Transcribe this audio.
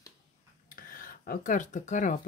Карта корабль.